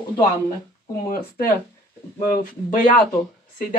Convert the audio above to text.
Doamnă, cum stă băiatul, să-i dea.